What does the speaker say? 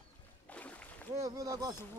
Eu vi o negócio.